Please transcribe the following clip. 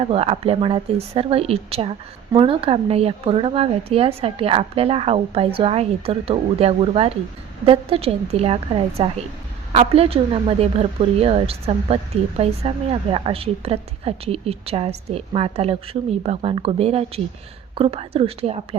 आपल्या मनातील सर्व इच्छा, मनोकामना या पूर्ण व्हाव्यात यासाठी आपल्याला हा उपाय जो आहे तर तो उद्या गुरुवारी दत्त जयंतीला करायचा आहे. आपल्या जीवनामध्ये भरपूर यश, संपत्ती, पैसा मिळावा अशी प्रत्येकाची इच्छा असते. माता लक्ष्मी, भगवान कुबेराची कृपादृष्टी आपल्या.